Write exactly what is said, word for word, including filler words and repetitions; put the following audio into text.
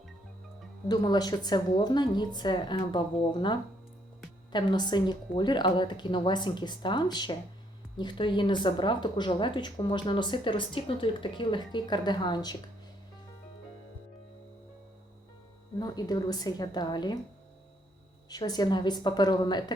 Думала, що це вовна, ні, це бавовна. Темно-синій колір, але такий новесенький стан ще. Ніхто її не забрав, таку жилеточку можна носити розстібнуту, як такий легкий кардиганчик. Ну і дивлюся я далі. Щось я навіть з паперовими.